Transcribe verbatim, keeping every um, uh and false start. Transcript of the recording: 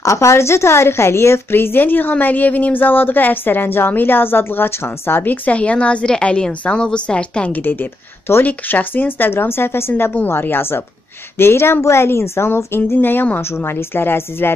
Aparıcı Tarix Əliyev Prezident İlham Əliyevin imzaladığı əfv sərəncamı ilə azadlığa çıxan sabiq Səhiyyə naziri Əli İnsanovu sərt tənqid edib. Tolik şəxsi Instagram səhifəsində bunları yazıb. Deyirəm, bu Əli İnsanov indi nə yaman jurnalistləri əzizləri.